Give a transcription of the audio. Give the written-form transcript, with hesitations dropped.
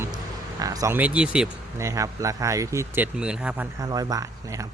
2เมตร20นะครับ ราคาอยู่ที่ 75,500 บาทนะครับ